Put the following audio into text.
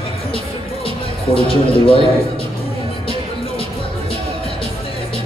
Quarter turn to the right.